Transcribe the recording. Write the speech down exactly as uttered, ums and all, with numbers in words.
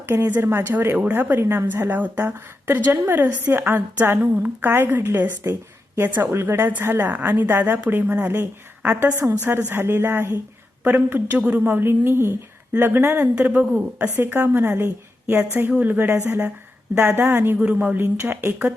वाक्याने जर माझ्यावर एवढा परिणाम झाला होता तर जन्मरहस्य जाणून काय घडले असते याचा उलगडा झाला. आणि दादा पुढे म्हणाले, आता संसार झालेला आहे. परमपूज्य गुरुमाऊलींनीही लग्नानंतर बघू असे का म्हणाले याचाही उलगडा झाला. दादा आणि गुरुमाऊलींच्या एकत्र.